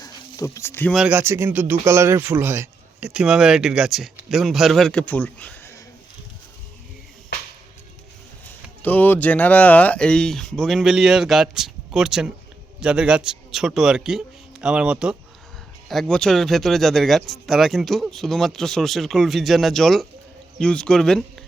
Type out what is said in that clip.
তো থিমার গাছে কিন্তু দু কালারের ফুল হয়, এই থিমা ভ্যারাইটির গাছে দেখুন ভরভরকে ফুল। তো যেনারা এই বোগেনভেলিয়ার গাছ করছেন, যাদের গাছ ছোট আর কি, আমার মতো এক বছরের ভেতরে যাদের গাছ, তারা কিন্তু শুধুমাত্র সর্ষের খোল ভিজানো জল ইউজ করবেন।